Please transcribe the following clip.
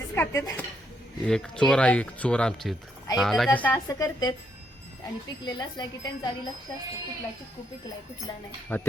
खाते. एक चोर आहे, एक चोर आमच्या इथं आला की. आता असं करतेत आणि पिकलेलं असला की त्यांचं आधी लक्ष असतं, कुठला चिक्कू पिकलाय, कुठला नाही.